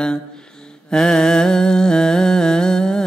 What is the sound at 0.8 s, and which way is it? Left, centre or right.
Humming, left.